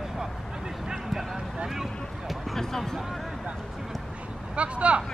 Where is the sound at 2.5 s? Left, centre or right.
Centre.